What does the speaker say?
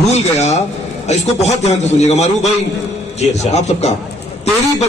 भूल गया, इसको बहुत ध्यान से सुनिएगा मारूफ भाई। जी इरशाद। आप सबका तेरी।